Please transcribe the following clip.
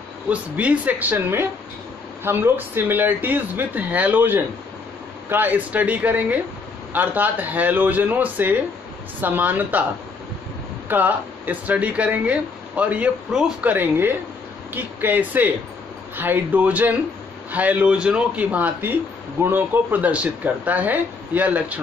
उस B section में हम लोग similarities with halogen का स्टडी करेंगे, अर्थात हैलोजनों से समानता का स्टडी करेंगे और ये प्रूफ करेंगे कि कैसे हाइड्रोजन हैलोजनों की भांति गुणों को प्रदर्शित करता है या लक्षणों।